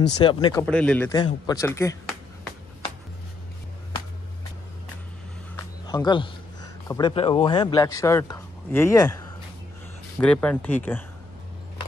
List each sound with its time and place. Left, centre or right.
0.2 s speech: centre
0.7 s a man's voice: centre
5.9 s a man's voice: centre